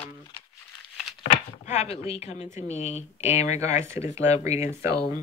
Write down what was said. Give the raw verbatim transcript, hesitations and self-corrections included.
Um, privately coming to me in regards to this love reading. So.